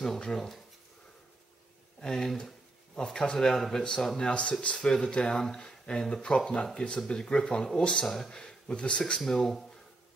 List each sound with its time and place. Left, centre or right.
0.2 s speech: centre
2.0 s speech: centre
9.2 s speech: centre